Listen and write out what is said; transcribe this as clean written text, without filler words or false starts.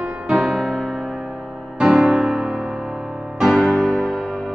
(no speech)